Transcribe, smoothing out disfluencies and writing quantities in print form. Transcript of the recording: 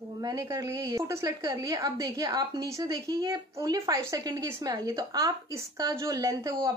तो मैंने कर लिए, ये फोटो सेलेक्ट कर लिए। अब देखिए आप नीचे देखिए, ये ओनली 5 सेकंड की इसमें आई है, तो आप इसका जो लेंथ है वो आप